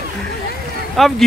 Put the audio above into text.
अब।